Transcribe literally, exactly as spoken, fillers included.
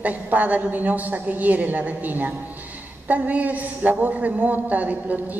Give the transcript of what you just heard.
Espada luminosa que hiere la retina. Tal vez la voz remota de Plotina.